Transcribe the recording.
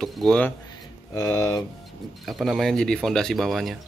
Untuk gue apa namanya, jadi fondasi bawahnya.